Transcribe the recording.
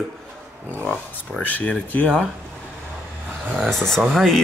Ó, os Porsche aqui, ó. Essas são raiz.